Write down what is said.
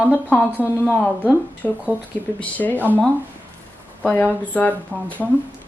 Da pantolonunu aldım. Şöyle kot gibi bir şey ama bayağı güzel bir pantolon.